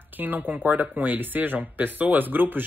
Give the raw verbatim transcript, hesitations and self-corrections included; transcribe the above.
quem não concorda com ele, sejam pessoas, grupos.